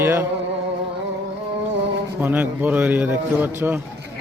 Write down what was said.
অনেক বড় এরিয়া দেখতে পাচ্ছ।